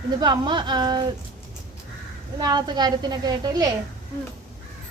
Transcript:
ഇന്നിപ്പോ അമ്മ നാളത്തെ കാര്യത്തിനൊക്കെ ആയിട്ടല്ലേ?